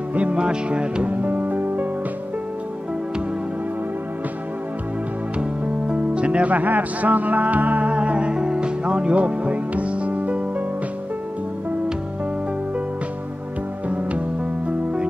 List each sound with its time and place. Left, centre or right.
0.1 s music: right
1.1 s music: right
5.4 s music: right
13.8 s music: right